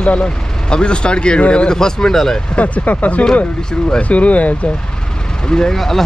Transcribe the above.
डाला? अभी तो स्टार्ट किया ड्यूटी, अभी तो फर्स्ट में डाला है। अच्छा, शुरू है। ड्यूटी शुरू है। शुरू है, अच्छा। अभी जाएगा।